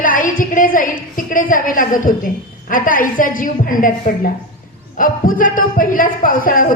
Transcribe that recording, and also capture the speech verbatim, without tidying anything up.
आई जिकडे जाईल तिकडे जावे लागत होते. आता आईचा जीव भांड्यात पडला. अप्पूचा तो पहिलाच पावसाळा होता.